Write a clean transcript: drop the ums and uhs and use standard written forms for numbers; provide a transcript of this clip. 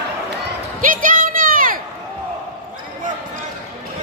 Get down there!